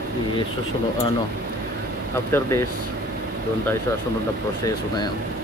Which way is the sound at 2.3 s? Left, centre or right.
Centre.